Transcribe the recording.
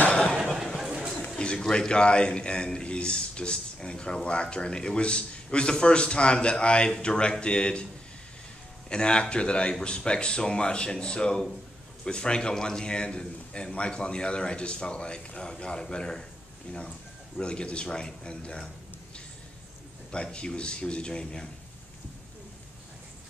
He's a great guy, and he's just an incredible actor. And it was the first time that I've directed an actor that I respect so much. And so with Frank on one hand and Michael on the other, I just felt like, oh God, I better, really get this right. And but he was a dream, yeah.